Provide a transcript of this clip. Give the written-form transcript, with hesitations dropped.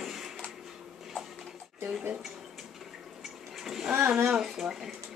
Stupid. Ah, now it's working.